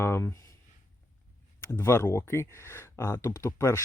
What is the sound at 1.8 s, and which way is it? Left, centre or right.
Speech, left.